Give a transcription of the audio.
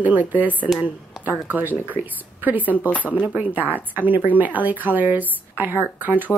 Something like this, and then darker colors in the crease. Pretty simple, so I'm gonna bring that. I'm gonna bring my LA Colors I Heart Contour.